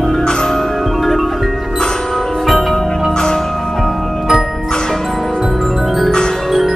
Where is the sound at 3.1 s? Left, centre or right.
Left.